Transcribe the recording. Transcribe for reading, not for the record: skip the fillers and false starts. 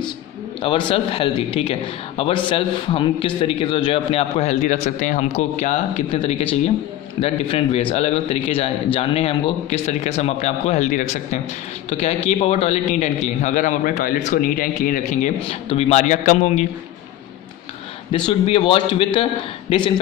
Our self healthy, ठीक है। Our self, हम किस तरीके से जो है अपने आप को हेल्दी रख सकते हैं, हमको क्या कितने तरीके चाहिए, that different ways, अलग अलग तरीके जानने हैं हमको किस तरीके से हम अपने आप को हेल्दी रख सकते हैं। तो क्या है, keep our toilet neat and clean. अगर हम अपने टॉयलेट्स को neat and clean रखेंगे तो बीमारियां कम होंगी। This should be washed with.